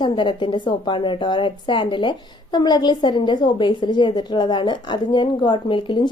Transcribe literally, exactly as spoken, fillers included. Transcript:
ചന്ദനത്തിന്റെ സോപ്പാണ് കേട്ടോ. റെഡ് സാൻഡില് നമ്മൾ ഗ്ലിസറിന്റെ സോപ്പ് ബേസിൽ ചെയ്തിട്ടുള്ളതാണ്. അത് ഞാൻ ഗോട്ട് മിൽക്കിലും.